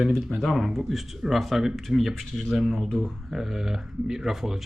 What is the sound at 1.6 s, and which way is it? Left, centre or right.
Speech, centre.